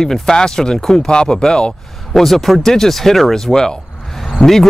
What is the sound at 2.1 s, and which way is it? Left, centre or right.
Speech, centre.